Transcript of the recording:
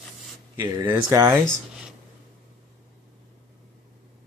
Here it is, guys.